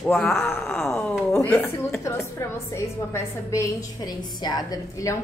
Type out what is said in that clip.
Uau! Nesse look trouxe pra vocês uma peça bem diferenciada. Ele é um